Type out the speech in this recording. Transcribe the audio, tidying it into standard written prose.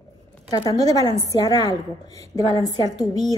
Tratando de balancear algo, de balancear tu vida.